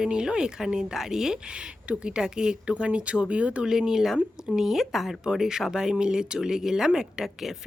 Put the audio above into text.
নিল। এখানে দাঁড়িয়ে টুকিটাকি একটুখানি ছবিও তুলে নিলাম, নিয়ে তারপরে সবাই মিলে চলে গেলাম একটা ক্যাফে।